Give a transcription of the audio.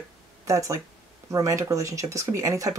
That's like romantic relationship. This could be any type of